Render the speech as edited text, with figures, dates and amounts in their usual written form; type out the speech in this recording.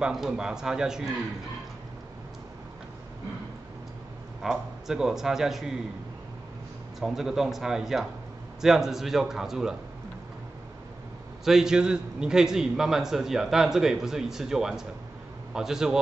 棒棍把它插下去。好，这个我插下去，从这个洞插一下，这样子是不是就卡住了？所以就是你可以自己慢慢设计啊，当然这个也不是一次就完成。好，就是我。